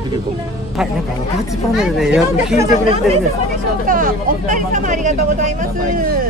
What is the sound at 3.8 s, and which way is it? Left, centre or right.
Speech, right.